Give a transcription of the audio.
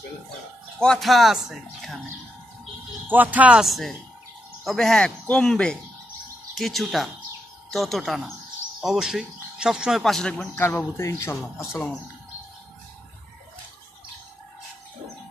কথা আছে, এখানে কথা আছে, তবে হ্যাঁ কমবে কিছুটা, ততটা না। অবশ্যই সবসময় পাশে থাকবেন কারবাবুতে ইনশাল্লাহ। আসসালামু আলাইকুম।